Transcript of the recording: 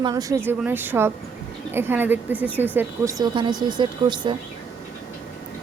মানুষের জীবনের সব। এখানে দেখতেছি সুইসাইড করছে, ওখানে সুইসাইড করছে।